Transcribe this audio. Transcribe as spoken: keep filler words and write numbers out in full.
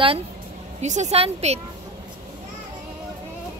Yung sa sandpit.